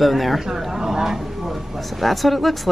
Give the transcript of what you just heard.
Bone there. So that's what it looks like.